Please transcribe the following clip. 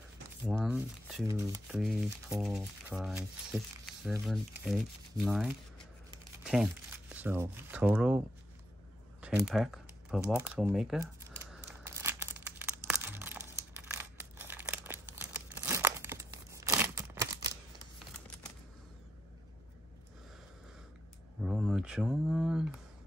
1, 2, 3, 4, 5, 6, 7, 8, 9, 10. So total 10 pack per box for Mega. Ronald Jones.